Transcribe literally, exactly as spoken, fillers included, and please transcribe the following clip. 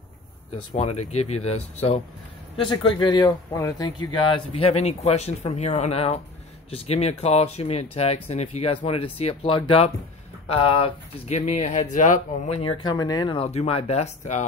Just wanted to give you this. So just a quick video. Wanted to thank you guys. If you have any questions from here on out, just give me a call, shoot me a text. And if you guys wanted to see it plugged up, uh, just give me a heads up on when you're coming in, and I'll do my best. Uh,